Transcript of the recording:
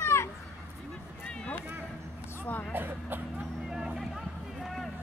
Zwaar.